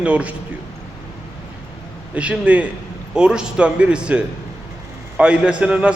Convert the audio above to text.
Oruç tutuyor. Şimdi oruç tutan birisi ailesine nasıl